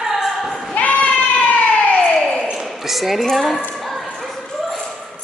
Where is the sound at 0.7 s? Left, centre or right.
Left.